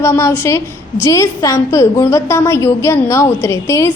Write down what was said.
કરવામાં આવશે. જે સેમ્પલ ગુણવત્તામાં યોગ્ય ન ઉતરે તેની